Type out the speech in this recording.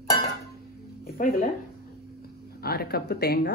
இப்போ இதில் 1/2 கப்பு தேங்காய்.